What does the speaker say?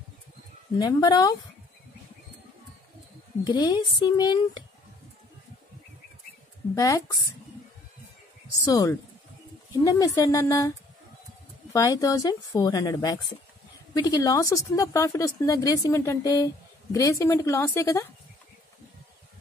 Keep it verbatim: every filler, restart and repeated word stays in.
Number of grey cement bags sold ఎన్ని అమ్మేసాడు నాన్న? Five thousand four hundred bags. వీటికి loss వస్తుందా, ప్రాఫిట్ వస్తుందా? గ్రే సిమెంట్ అంటే గ్రే సిమెంట్కి లాసే కదా.